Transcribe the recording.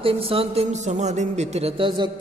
शांतिं समाधिं वितरत।